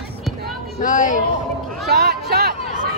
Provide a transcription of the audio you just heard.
Nice. Shot, shot.